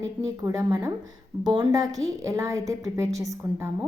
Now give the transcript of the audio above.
అన్నిటినీ కూడా మనం బోండాకి ఎలా అయితే ప్రిపేర్ చేసుకుంటామో.